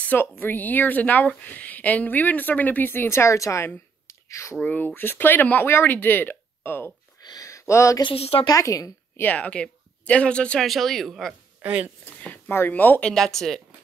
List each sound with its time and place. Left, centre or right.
0.0 s a woman's voice: left
4.1 s a sound: left
4.6 s a woman's voice: left
7.2 s a sound: left
8.5 s a woman's voice: left
9.3 s speech: centre
10.7 s speech: centre
11.6 s speech: centre
12.2 s speech: left
13.1 s speech: centre